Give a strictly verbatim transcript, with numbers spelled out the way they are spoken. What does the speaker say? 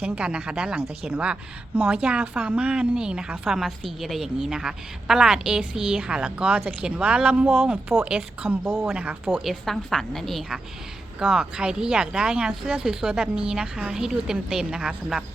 ช่นกันนะคะ ด้านหลังจะเขียนว่าหมอยาฟาร์มานั่นเองนะคะ pharmacy อะไรอย่างนี้นะคะ ตลาด AC ค่ะ แล้วก็จะเขียนว่าลำวง โฟร์ เอส Combo นะคะ โฟร์ เอส สร้างสรรค์นั่นเองค่ะ ก็ใครที่อยากได้งานเสื้อสวยๆแบบนี้นะคะ ให้ดูเต็มๆนะคะสำหรับ